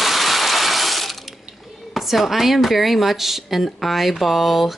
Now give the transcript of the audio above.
So I am very much an eyeball